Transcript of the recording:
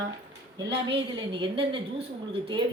எல்லாமே இதில் என்னென்ன ஜூஸ் உங்களுக்கு தேவை.